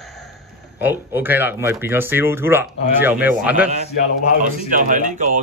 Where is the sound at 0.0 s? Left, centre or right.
Centre.